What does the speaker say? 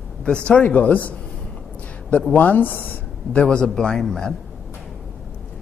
The story goes that once there was a blind man.